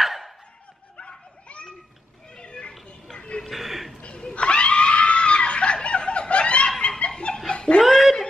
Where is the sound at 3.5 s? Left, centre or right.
Centre.